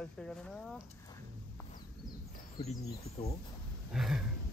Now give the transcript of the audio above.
しかいかねえな。振りに行くと。